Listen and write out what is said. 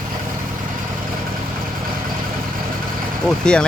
โอ้ เที่ยง